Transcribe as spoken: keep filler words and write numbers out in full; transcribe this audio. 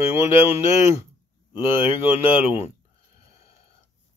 You want that one too? Look, here go another one.